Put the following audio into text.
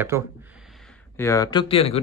Thôi. Thì trước tiên thì cứ.